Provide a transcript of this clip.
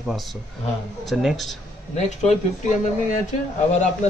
500। হ্যাঁ। আচ্ছা, next. Next ওই 50 mm আছে। আবার আপনার।